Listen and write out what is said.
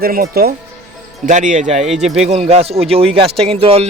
মতো দাঁড়িয়ে যায়। এই যে বেগুন গাছ, ওই যে ওই গাছটা কিন্তু।